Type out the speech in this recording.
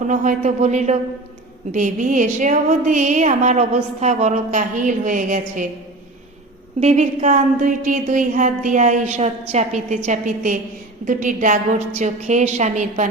হয়তো বলিল, বেবি এসে অবধি আমার অবস্থা বড় কাহিল হয়ে গেছে। বেবির কান দুইটি দুই হাত দিয়া ঈষৎ চাপিতে চাপিতে দুটি ডাগর চোখে স্বামীর পানে।